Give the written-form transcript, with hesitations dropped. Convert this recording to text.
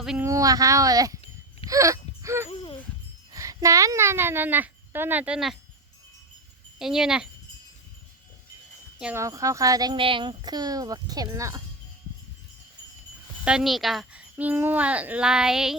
เป็นงัวเฮาเลย นั่นน่ะ นั่นน่ะ โตน่ะ โตน่ะ เห็นอยู่นะ อยากออกขาวๆ แดงๆ คือบักเข็มเนาะ ตอนนี้ก็มีงัวหลาย